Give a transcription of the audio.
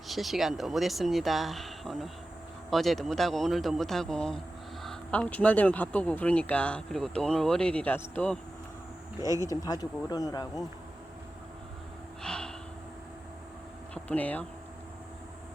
실시간도 못했습니다. 오늘 어제도 못하고 오늘도 못하고, 아우 주말 되면 바쁘고 그러니까. 그리고 또 오늘 월요일이라서 또 애기 좀 봐주고 그러느라고 바쁘네요.